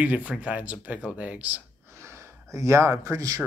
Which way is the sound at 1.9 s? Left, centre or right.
Right.